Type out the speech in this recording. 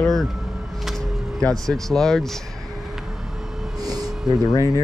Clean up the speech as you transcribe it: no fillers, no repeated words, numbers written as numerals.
Got 6 lugs. They're the Rainier.